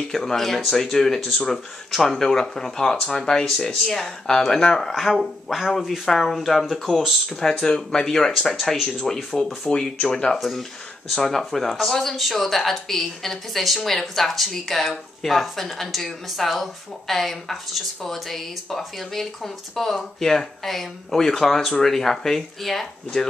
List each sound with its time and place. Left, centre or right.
0.1 s speech: centre
5.9 s speech: centre
7.2 s speech: centre
8.3 s speech: centre
10.0 s speech: left
11.2 s speech: centre